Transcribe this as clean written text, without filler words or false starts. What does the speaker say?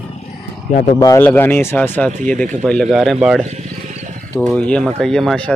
यहाँ पे बाड़ लगानी है साथ साथ, ये देखे भाई लगा रहे हैं बाड़। तो ये मकई है माशा।